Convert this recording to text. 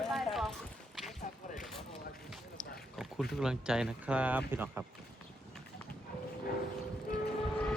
ขอบคุณทุกกำลังใจนะครับ พี่น้องครับ